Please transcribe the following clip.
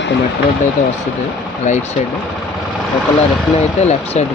ఒక మట్టి రోడ్డు అయితే వస్తుంది రైట్ సైడ్, ఒకవేళ రిటర్న్ అయితే లెఫ్ట్ సైడ్.